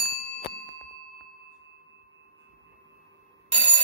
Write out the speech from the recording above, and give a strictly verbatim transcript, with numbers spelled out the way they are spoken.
(no speech)